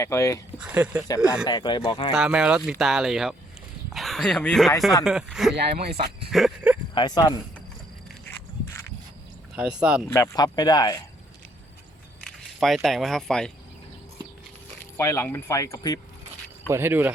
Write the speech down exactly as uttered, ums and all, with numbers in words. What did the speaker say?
กเลย แสบตาแตกเลยบอกให้ ตาแมวแล้วมีตาอะไรอีกครับ อย่ามีท้ายสั้น ยายมึงไอสัตว์ ท้ายสั้น ท้ายสั้น แบบพับไม่ได้ ไฟแต่งไหมครับไฟ ไฟหลังเป็นไฟกระพริบ เปิดให้ดูหน่อย.